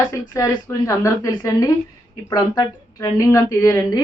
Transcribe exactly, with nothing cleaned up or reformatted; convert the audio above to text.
Silk saris గురించి అందరికి తెలుసండి. ఇప్పుడంతా ట్రెండింగ్ అంతా ఇదేనండి.